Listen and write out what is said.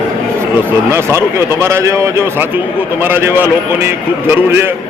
ના, સારું કહેવાય. તમારા જેવા, જો સાચું હું કહું, તમારા જેવા લોકોની ખૂબ જરૂર છે.